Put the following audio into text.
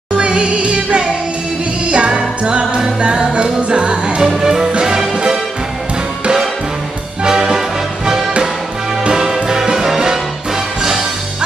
Baby, I'm talking about those eyes.